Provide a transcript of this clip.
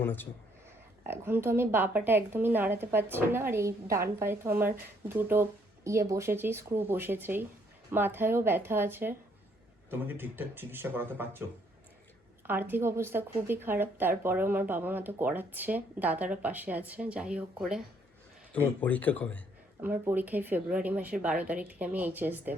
আছো? এখন তো আমি বাপাটা একদমই নাড়াতে পারছি না, আর এই ডান পায়ে তো আমার দুটো ইয়ে বসেছে, স্ক্রু বসেছেই, মাথায়ও ব্যথা আছে। তোমাকে ঠিকঠাক চিকিৎসা করাতে পারছো? আর্থিক অবস্থা খুবই খারাপ, তারপরেও আমার বাবা মা তো করাচ্ছে, দাদারা পাশে আছে, যাই হোক করে। তোমার পরীক্ষা কবে? আমার পরীক্ষায় ফেব্রুয়ারি মাসের 12 তারিখ থেকে আমি এইচএস দেব।